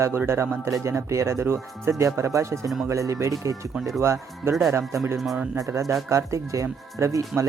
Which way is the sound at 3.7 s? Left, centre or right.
Centre.